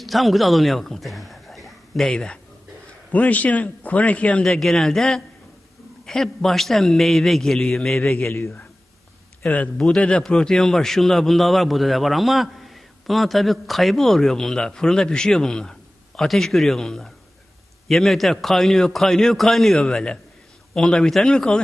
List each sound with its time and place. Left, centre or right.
0.0 s a sound: centre
3.1 s speech: left
4.4 s a man's voice: centre
8.3 s speech: left
9.5 s a man's voice: centre